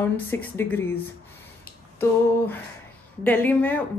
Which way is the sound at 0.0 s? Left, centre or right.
Centre.